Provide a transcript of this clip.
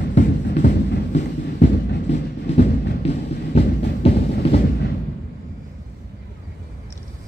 (no speech)